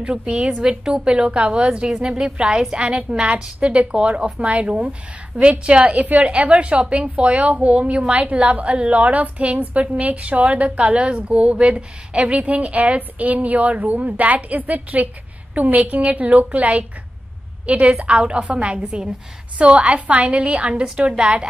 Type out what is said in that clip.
Rupees with two pillow covers, reasonably priced, and it matched the decor of my room, which if you're ever shopping for your home, you might love a lot of things, but make sure the colors go with everything else in your room. That is the trick to making it look like it is out of a magazine. So I finally understood that.